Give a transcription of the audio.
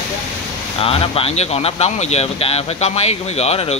Đó, nắp vặn chứ còn nắp đóng bây giờ phải có máy mới gỡ ra được.